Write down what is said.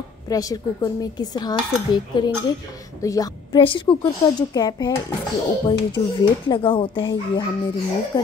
Pressure cooker में किस तरह से बेक करेंगे। तो यहाँ प्रेशर कुकर का जो कैप है इसके ऊपर ये जो वेट लगा होता है ये हमने रिमूव कर।